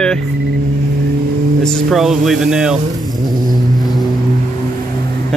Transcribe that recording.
This is probably the nail.